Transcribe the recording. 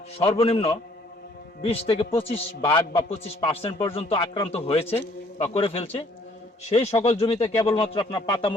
সর্বনিম্ন 20 থেকে 25 ভাগ বা 25% পর্যন্ত আক্রান্ত হয়েছে বা করে ফেলছে, সেই সকল জমিতে কেবলমাত্র আপনার পাতা।